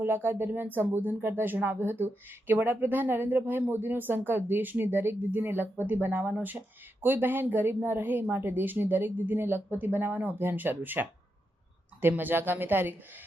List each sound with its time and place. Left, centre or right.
0.0 s speech: right